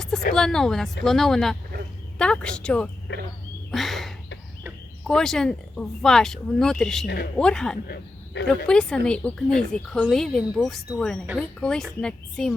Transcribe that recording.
Сплановано так, що кожен ваш внутрішній орган прописаний у книзі, коли він був створений. Ви колись над цим.